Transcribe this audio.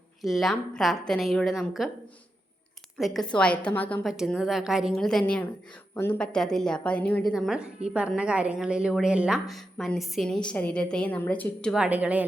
എല്ലാം പ്രാർത്ഥനയിലൂടെ നമുക്ക് അതൊക്കെ സ്വായത്തമാക്കാൻ പറ്റുന്ന കാര്യങ്ങൾ തന്നെയാണ്. ഒന്നും പറ്റാത്തില്ല. അപ്പോൾ അതിനു വേണ്ടി നമ്മൾ ഈ പറഞ്ഞ കാര്യങ്ങളിലൂടെയെല്ലാം മനസ്സിനെയും ശരീരത്തെയും നമ്മുടെ ചുറ്റുപാടുകളെ.